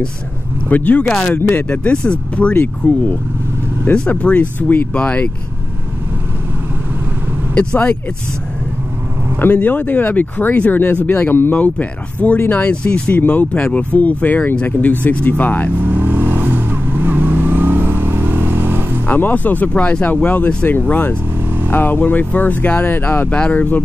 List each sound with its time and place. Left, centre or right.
0.7 s speech: left
4.1 s speech: left
7.5 s speech: centre
9.4 s speech: left
13.6 s speech: centre
13.9 s speech: left
15.8 s vehicle: right
19.0 s speech: left